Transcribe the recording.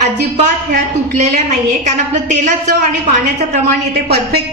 अजिबात ह्या तुटलेल्या नाहीये, कारण आपलं तेलाचं आणि पाण्याचं प्रमाण इथे परफेक्ट.